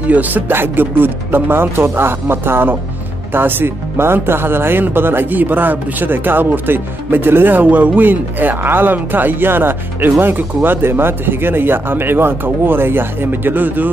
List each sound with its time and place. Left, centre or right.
0.1 s speech: right